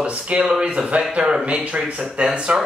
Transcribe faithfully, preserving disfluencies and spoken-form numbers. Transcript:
A scalar is a vector, a matrix, a tensor.